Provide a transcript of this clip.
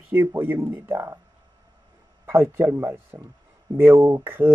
없이 보입니다. 8절 말씀. 매우.